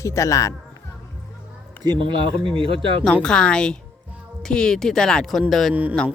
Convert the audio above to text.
ที่ตลาด ที่เมืองลาวเขาไม่มีข้าวเจ้ากิน หนองคาย ที่ตลาดคนเดินหนอง